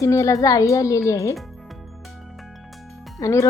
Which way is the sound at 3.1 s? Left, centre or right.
Left.